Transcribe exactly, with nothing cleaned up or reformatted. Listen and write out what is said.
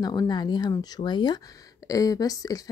قلنا عليها من شوية، بس.